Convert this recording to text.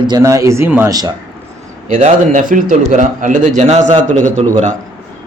ஜனாயிசி மாஷா. ஏதாவது நஃபில் தொழுகிறான் அல்லது ஜனாசா தொழுகிறான்.